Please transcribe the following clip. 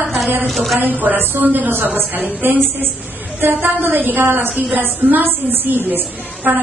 La tarea de tocar el corazón de los aguascalentenses, tratando de llegar a las fibras más sensibles para